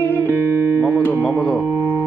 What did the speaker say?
མང་པོ་འདུག་མང་པོ་འདུག།